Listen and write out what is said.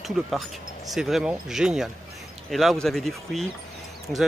Tout le parc. C'est vraiment génial. Et là, vous avez des fruits, vous